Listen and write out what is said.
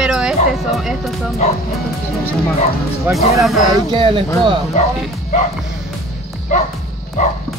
Pero estos son Cualquiera que ahí que les coja.